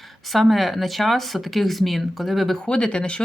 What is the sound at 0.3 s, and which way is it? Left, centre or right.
Speech, centre.